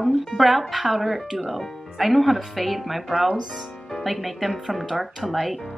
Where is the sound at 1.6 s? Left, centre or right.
Centre.